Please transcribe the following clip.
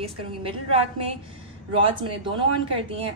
Place करूँगी middle rack में। Rods मैंने दोनों ऑन कर दिए हैं।